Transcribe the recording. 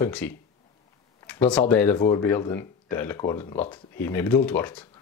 Dat zal bij de voorbeelden duidelijk worden wat hiermee bedoeld wordt.